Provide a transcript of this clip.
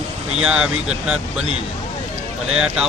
અહીંયા આવી ઘટના બની છે અને આ ટાવર.